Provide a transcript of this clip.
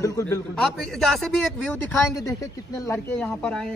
बिल्कुल बिल्कुल। आप यहाँ से भी एक व्यू दिखाएंगे, देखिए कितने लड़के यहाँ पर आए।